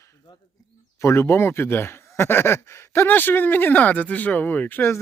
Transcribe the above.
По-любому піде. Та на що він мені надо, ти що, вуйк? Що я з